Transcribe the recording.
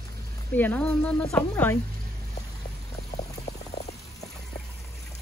Bây giờ nó sống rồi.